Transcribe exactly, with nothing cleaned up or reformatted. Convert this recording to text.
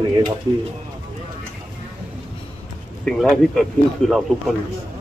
อย่างนี้ครับพี่ สิ่งแรกที่เกิดขึ้นคือเราทุกคน